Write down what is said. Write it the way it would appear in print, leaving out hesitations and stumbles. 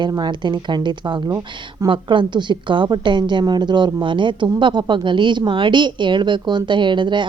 ಮಾಡ್ತೀನಿ ಖಂಡಿತವಾಗ್ಲೂ. ಮಕ್ಕಳಂತೂ ಸಿಕ್ಕಾಪಟ್ಟೆ ಎಂಜಾಯ್ ಮಾಡಿದ್ರು. ಅವ್ರ ಮನೆ ತುಂಬ ಪಾಪ ಗಲೀಜು ಮಾಡಿ ಹೇಳ್ಬೇಕು ಅಂತ ಹೇಳಿದ್ರೆ.